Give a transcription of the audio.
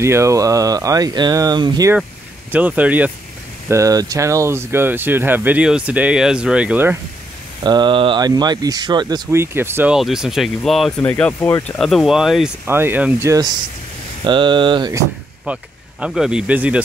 Video. I am here until the 30th. The channels should have videos today as regular. I might be short this week. If so, I'll do some shaky vlogs to make up for it. Otherwise, I am just, fuck. I'm going to be busy this